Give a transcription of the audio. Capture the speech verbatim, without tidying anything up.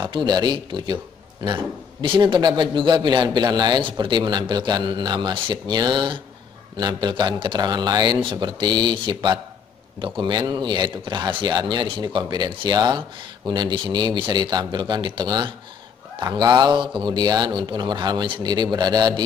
Satu dari tujuh. Nah, di sini terdapat juga pilihan-pilihan lain seperti menampilkan nama sheetnya, menampilkan keterangan lain seperti sifat dokumen, yaitu kerahasiaannya, di sini konfidensial. Kemudian di sini bisa ditampilkan di tengah tanggal, kemudian untuk nomor halaman sendiri berada di